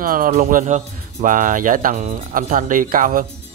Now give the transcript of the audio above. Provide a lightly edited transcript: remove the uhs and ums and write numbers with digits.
lung linh hơn và giải tầng âm thanh đi cao hơn.